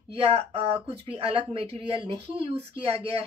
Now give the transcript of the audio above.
या कुछ भी अलग मटेरियल नहीं यूज किया गया।